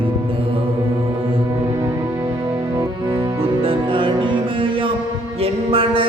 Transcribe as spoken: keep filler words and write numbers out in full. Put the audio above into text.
உந்தன் அடிமையாம் என் மன.